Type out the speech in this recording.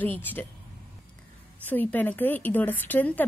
Reached. So இப்போ எனக்கு இதோட ஸ்ட்ரென்த்.